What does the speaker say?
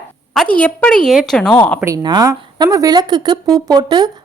அது எப்படி ஏற்றணும் அப்படின்னா, நம்ம விளக்குக்கு பூ போட்டு